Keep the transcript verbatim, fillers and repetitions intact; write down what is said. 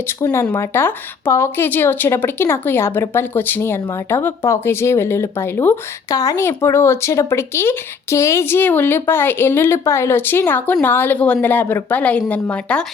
తెచ్చుకున్నాను అనమాట. పావు కేజీ వచ్చేటప్పటికి నాకు యాభై రూపాయలకి వచ్చినాయి అనమాట పావు కేజీ వెల్లుల్లిపాయలు. కానీ ఇప్పుడు వచ్చేటప్పటికి కేజీ ఉల్లిపాయ ఎల్లుల్లిపాయలు వచ్చి నాకు నాలుగు వందల యాభై రూపాయలు అయిందనమాట.